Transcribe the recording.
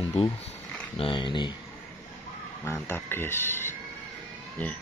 Tumbuh. Nah, ini mantap guys. Ya.